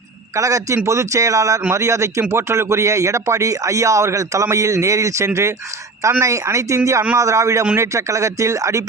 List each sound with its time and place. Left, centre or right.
0.3 s speech: right